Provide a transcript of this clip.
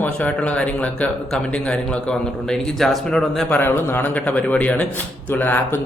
മോശമായിട്ടുള്ള കാര്യങ്ങളൊക്കെ കമൻറ്റും കാര്യങ്ങളൊക്കെ വന്നിട്ടുണ്ട്. എനിക്ക് ജാസ്മിനോട് ഒന്നേ പറയാനുള്ളൂ, നാണം കെട്ട പരിപാടിയാണ്. ഇതുപോലെ ആപ്പും.